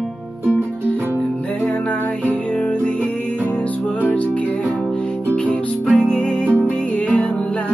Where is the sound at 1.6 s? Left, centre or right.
Left.